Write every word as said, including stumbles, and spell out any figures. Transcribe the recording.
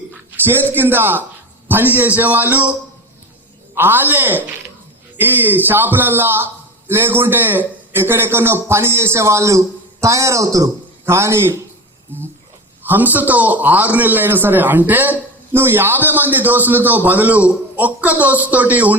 చేతి కింద పని చేసేవాళ్ళు వాళ్ళే ఈ షాపులల్లా లేకుంటే ఎక్కడెక్కడనో పని చేసే వాళ్ళు తయారవుతారు. కానీ హంసతో ఆరు నెలలైనా సరే, అంటే నువ్వు యాభై మంది దోస్తులతో బదులు ఒక్క దోస్తుతోటి.